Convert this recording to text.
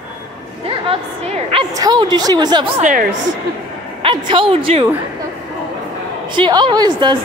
They're upstairs. I told you she was upstairs. I told you. She always does.